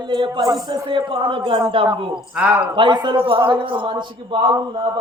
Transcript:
పైససే పాన గండంబు. పైసలు బాగా మనిషికి బాగున్నా.